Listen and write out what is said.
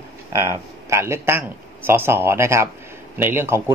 การเลือกตั้งสสนะครับในเรื่องของคุณ